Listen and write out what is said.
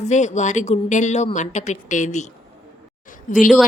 వారి గుండెల్లో మంట పెట్టేది. విలువ.